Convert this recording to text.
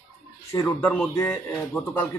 সেই রোডটার মধ্যে গতকালকে।